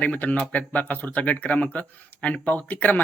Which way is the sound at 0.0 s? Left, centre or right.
Left.